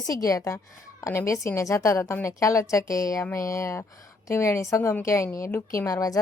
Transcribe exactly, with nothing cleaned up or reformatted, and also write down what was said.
બેસી ગયા હતા અને બેસીને જતા હતા. તમને ખ્યાલ જ છે કે અમે ત્રિવેણી સંગમ કહેવાય ને, એ ડૂબકી મારવા જતા.